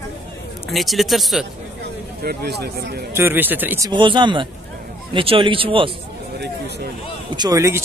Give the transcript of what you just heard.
Necha litr sut? 4-5 litr beradi. 4-5 litr. Ichi bo'g'ozami? Necha oylik ichi bo'g'oz? 1-2-3 oylik. 3 oylik.